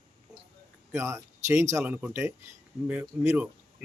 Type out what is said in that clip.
చేయించాలనుకుంటే మీరు.